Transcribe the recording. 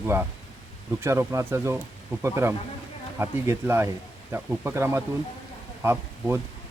वृक्षारोपणाचा जो उपक्रम हाती घेतला आहे, त्या उपक्रमातून हा बोध.